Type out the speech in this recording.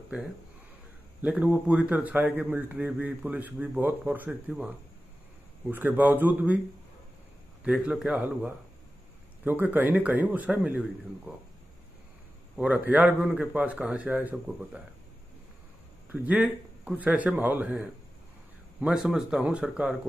सकते हैं, लेकिन वो पूरी तरह छाए गए, मिलिट्री भी, पुलिस भी, बहुत फोर्सेज थी वहाँ। उसके बावजूद भी देख लो क्या हाल हुआ, क्योंकि कहीं न कहीं वो सह मिली हुई थी उनको, और हथियार भी उनके पास कहाँ से आए सबको पता है। तो ये कुछ ऐसे माहौल हैं, मैं समझता हूँ सरकार को।